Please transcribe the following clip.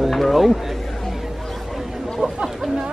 Row.